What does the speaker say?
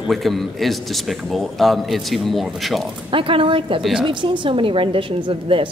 Wickham is despicable, it's even more of a shock. I kind of like that because we've seen so many renditions of this.